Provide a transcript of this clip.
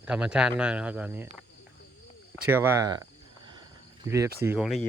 ธรรมชาติมากนะครับตอนนี้ เชื่อว่า PFC คงได้ยิน